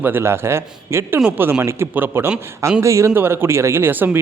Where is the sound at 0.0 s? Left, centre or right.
Right.